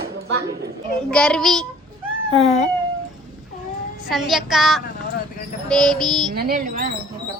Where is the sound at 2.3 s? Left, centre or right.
Left.